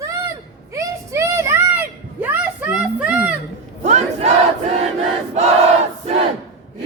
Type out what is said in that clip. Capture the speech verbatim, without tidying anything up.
İşçiler yaşasın! Fıtratınız batsın.